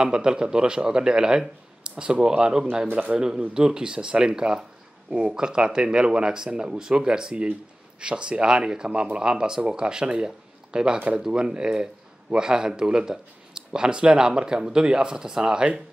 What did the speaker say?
Ahaanba dalka doorasha oga dhici lahayd, isagoo aan ognahay madaxweynuhu inuu doorkiisa saliimka ah uu ka qaatay, meel wanaagsanna uu soo gaarsiiyey shaksi ahaan iyo ka maamul ahaanba, isagoo kaashanaya qeybaha kala duwan ee waaxaha dowladda. Waxaan isleenahaa marka muddadii 4ta sano ahayd.